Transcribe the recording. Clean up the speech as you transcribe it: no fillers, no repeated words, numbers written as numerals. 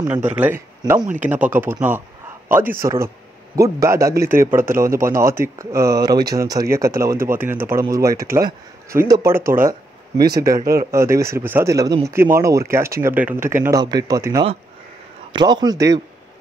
நண்பர்களே, நம்ம இன்னைக்கு என்ன பார்க்க போறோம்னா, அஜித் சாரோட good bad ugly திரைப்படத்தில் வந்து பார்த்தீங்கன்னா ஆதிக் ரவிச்சந்திரன் சார் இயக்கத்தில் வந்து பார்த்தீங்கன்னா இந்த படம் உருவாகிட்டு இருக்குல்ல. ஸோ இந்த படத்தோட மியூசிக் டைரக்டர் தேவிஸ்ரீ பிரசாத். இதில் வந்து முக்கியமான ஒரு கேஸ்டிங் அப்டேட் வந்துட்டு என்னடா அப்டேட் பார்த்தீங்கன்னா, ராகுல் தேவ்.